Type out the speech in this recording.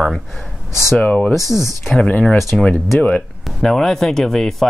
So this is kind of an interesting way to do it. Now when I think of a